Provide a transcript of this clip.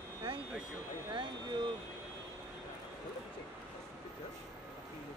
Thank you, sir. Thank you.